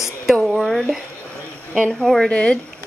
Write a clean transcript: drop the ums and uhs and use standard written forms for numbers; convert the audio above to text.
Stored and hoarded.